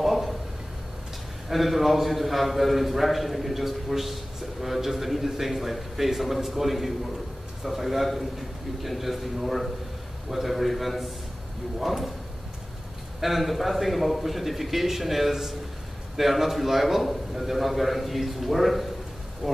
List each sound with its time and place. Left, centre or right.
0.0 s a sound: centre
1.5 s a man's voice: centre
13.2 s a man's voice: centre
19.4 s speech: centre